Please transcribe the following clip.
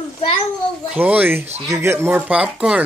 Chloe, you're getting more popcorn.